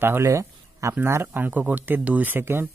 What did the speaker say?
তাহলে আপনার অঙ্ক করতে 2 সেকেন্ড।